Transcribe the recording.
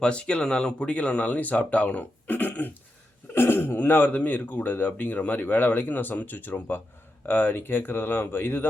பசிக்கலைனாலும் பிடிக்கலனாலும் நீ சாப்பிட்டாகணும், உண்ணாவிரதமே இருக்கக்கூடாது அப்படிங்கிற மாதிரி. வேளா வேளைக்கு நான் சமைச்சு வச்சுருவேன்ப்பா, நீ கேட்குறதெல்லாம். இப்போ இதுதான்.